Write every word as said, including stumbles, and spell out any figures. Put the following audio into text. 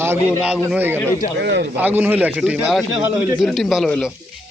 আগুন আগুন হয়ে গেল, আগুন হইলো একটা টিম, আর দুটো টিম ভালো হইলো।